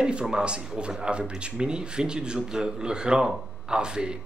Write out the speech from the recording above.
Informatie over de AV Bridge Mini vind je dus op de Legrand AV.